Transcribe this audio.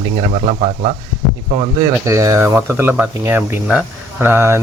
அப்படிங்கிற மாதிரிலாம் பார்க்கலாம். இப்போ வந்து எனக்கு மொத்தத்தில் பார்த்தீங்க அப்படின்னா நான்.